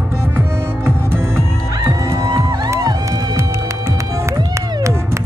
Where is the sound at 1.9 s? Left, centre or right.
Right.